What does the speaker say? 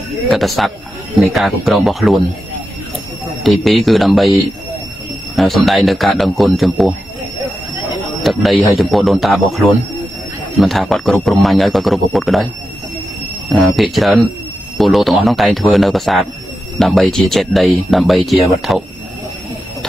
កិត្តិស័ព្ទនៃការគ្រប់គ្រងរបស់ខ្លួន។ ទី2 គឺដើម្បីសម្ដែងនៅការដឹងគុណចំពោះទឹកដី ហើយចំពោះដូនតារបស់ខ្លួន មិនថាគាត់គោរពព្រហ្មញ្ញហើយគាត់គោរពពុទ្ធក៏ដោយ ភាគច្រើនពួកលោកទាំងអស់នោះតែងធ្វើនៅប្រាសាទ ដើម្បីជាចេតិយ ដើម្បីជាវត្ថុ។